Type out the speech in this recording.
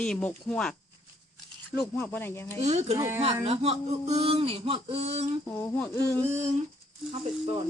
นี่หมกฮวก ลูกฮวกบ่ได้ยังไง เออ ก็ลูกฮวกเนาะ ฮวกอึ่งนี่ ฮวกอึ่ง โอ้ ฮวกอึ่ง อึ่ง เฮาไปตอน